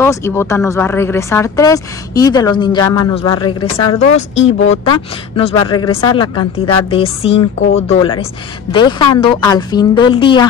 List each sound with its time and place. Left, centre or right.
0.0 s speech: centre
4.8 s speech: centre